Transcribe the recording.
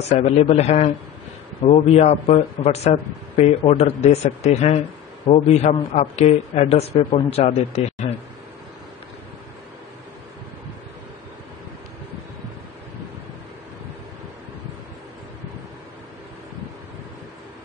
Available हैं, वो भी आप व्हाट्सएप पे ऑर्डर दे सकते हैं, वो भी हम आपके एड्रेस पे पहुंचा देते हैं।